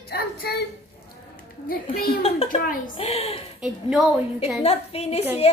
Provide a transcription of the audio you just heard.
Until the cream dries. No, you can. It's not finished yet.